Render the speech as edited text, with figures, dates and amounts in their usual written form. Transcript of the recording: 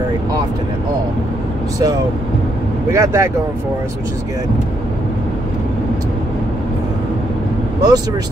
Very often at all. So we got that going for us, which is good. Most of her